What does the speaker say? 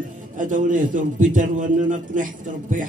Ad awen-ihdu Rebbi tarwa-nnun, ad ken-iḥfeḍ Rebbi.